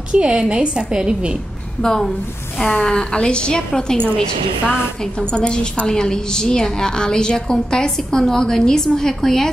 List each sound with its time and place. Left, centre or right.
0.1 s a woman's voice: right
1.8 s a woman's voice: centre
5.3 s a woman's voice: left